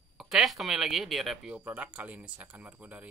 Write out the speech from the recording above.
Oke, kembali lagi di review produk. Kali ini saya akan mereview dari